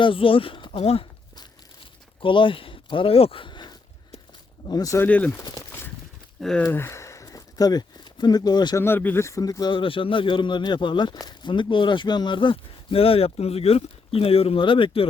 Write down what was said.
Biraz zor ama kolay para yok. Onu söyleyelim. Tabii fındıkla uğraşanlar bilir. Fındıkla uğraşanlar yorumlarını yaparlar. Fındıkla uğraşmayanlar da neler yaptığımızı görüp yine yorumlara bekliyorum.